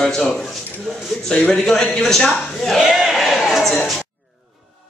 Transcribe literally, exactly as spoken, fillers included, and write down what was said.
Starts over. So you ready to go ahead and give it a shot? Yeah! That's it.